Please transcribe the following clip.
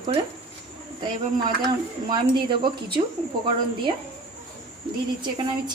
করে। তাই এবার ময়দা ময়াম দিয়ে দেবো কিছু উপকরণ দিয়ে। দিয়ে দিচ্ছি এখানে আমি।